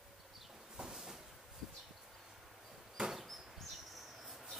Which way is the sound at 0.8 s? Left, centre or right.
Centre.